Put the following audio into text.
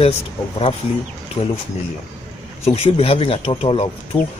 Of roughly 12 million. So we should be having a total of